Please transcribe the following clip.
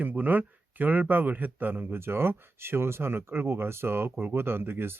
분을 결박을 했다는 거죠. 시온산을 끌고 가서 골고다 언덕에서.